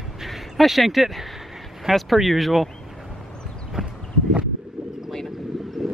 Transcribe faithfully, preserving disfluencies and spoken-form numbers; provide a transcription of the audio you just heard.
I shanked it, as per usual. Elena.